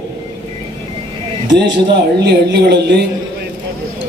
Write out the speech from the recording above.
ದೇಶದ ಹಳ್ಳಿ ಹಳ್ಳಿಗಳಲ್ಲಿ.